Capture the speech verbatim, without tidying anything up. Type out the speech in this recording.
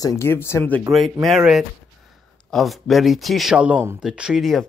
And gives him the great merit of Beriti Shalom, the Treaty of